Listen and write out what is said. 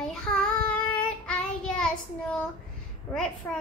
Heart, I just know right from.